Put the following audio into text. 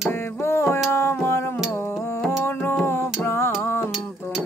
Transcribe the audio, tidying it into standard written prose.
দেব আমার মন প্রাণ।